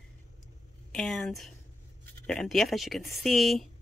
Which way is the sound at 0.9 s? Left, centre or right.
Centre.